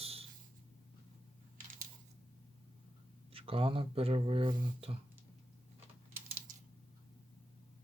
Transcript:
Аркана перевернута.